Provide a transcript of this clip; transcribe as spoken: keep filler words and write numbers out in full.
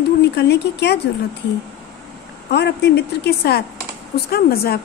दूर निकलने की क्या जरूरत थी और अपने मित्र के साथ उसका मजाक।